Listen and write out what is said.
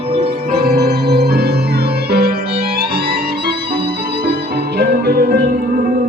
(no speech)